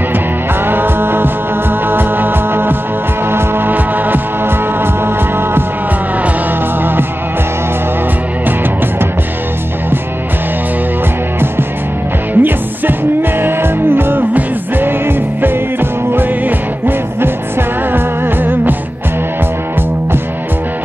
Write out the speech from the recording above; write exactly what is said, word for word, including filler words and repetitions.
Ah. You said memories, they fade away with the time.